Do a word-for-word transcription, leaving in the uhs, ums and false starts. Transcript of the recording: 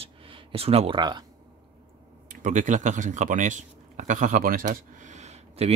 Es una burrada. Porque es que las cajas en japonés, las cajas japonesas, te vienen.